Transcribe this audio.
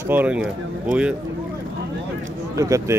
Qoringa bo'yi juda katta.